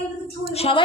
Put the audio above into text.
সবাই।